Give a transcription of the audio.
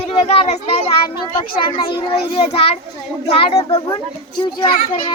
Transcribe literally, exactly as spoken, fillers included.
हिरवेगार असतात आणि पक्ष्यांना हिरवे हिरवे झाड झाड बघून चिवचिवाट करणार.